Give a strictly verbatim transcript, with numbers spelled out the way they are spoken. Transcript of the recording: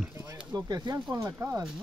Lo que hacían con la cal, ¿no?